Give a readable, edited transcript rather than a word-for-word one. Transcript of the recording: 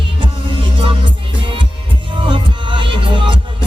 ได้จ้องใส่เดียว ยอดอายหัว